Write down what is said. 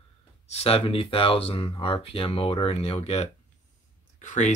70,000 RPM motor and you'll get crazy.